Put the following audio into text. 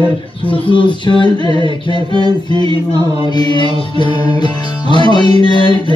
Susuz çölde kefensiz Ali Asker. Ali nerede?